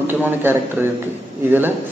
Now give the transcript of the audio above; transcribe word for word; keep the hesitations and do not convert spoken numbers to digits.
முக்கியமான கேரக்டர் இருக்குது இதில்.